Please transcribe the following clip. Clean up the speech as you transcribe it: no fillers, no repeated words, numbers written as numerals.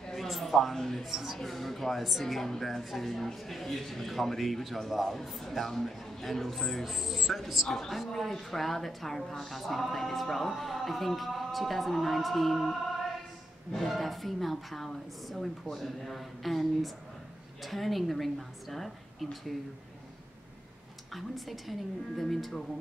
It's fun, it requires singing, dancing, comedy, which I love, and also circus skills. I'm really proud that Tyran Parke asked me to play this role. I think 2019, that female power is so important, and turning the ringmaster into, I wouldn't say turning them into a woman.